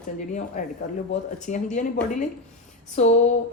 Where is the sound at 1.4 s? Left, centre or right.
Left.